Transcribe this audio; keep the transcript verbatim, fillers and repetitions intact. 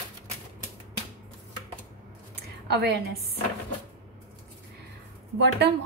Awareness. Bottom.